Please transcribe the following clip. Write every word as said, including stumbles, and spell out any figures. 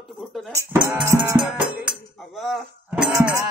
కొట్టుకుంటేనే అవ్వా.